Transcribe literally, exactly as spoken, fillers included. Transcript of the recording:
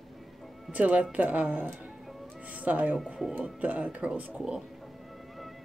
To let the uh, style cool, the uh, curls cool.